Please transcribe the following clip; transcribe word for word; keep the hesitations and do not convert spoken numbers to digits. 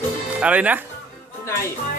อะไรนะ คุณนาย